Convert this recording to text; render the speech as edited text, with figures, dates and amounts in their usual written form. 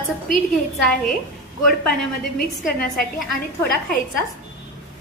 पीठ घ्यायचं आहे गोड पाण्यामध्ये मिक्स करण्यासाठी आणि थोडा खायचा.